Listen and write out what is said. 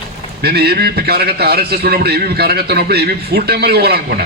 నేను ఏబీవీపీ కార్యకర్త ఆర్ఎస్ఎస్ ఉన్నప్పుడు, ఏబీవీపీ కార్యకర్త ఉన్నప్పుడు ఏబీవీపీ ఫుల్ టైమర్గా పోవాలనుకున్నా.